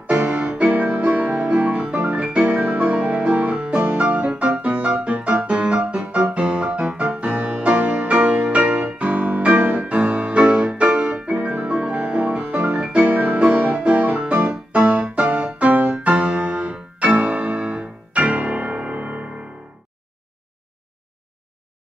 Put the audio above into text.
(no speech)